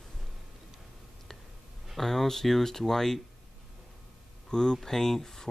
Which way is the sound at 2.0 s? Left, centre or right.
Centre.